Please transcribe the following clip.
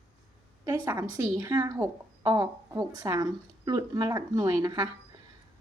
ได้3 4 5 6ออก6 3หลุดมาหลักหน่วยนะคะ